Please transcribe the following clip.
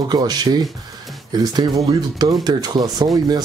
Que eu achei, eles têm evoluído tanto em articulação e